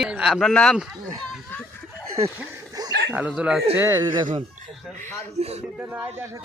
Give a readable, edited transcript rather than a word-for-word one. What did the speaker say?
আপনার নাম? আলু তোলা হচ্ছে, এই যে দেখুন।